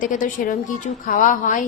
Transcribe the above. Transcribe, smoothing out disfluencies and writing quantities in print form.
থেকে তো সেরকম কিছু খাওয়া হয়।